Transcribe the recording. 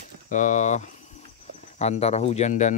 Antara hujan dan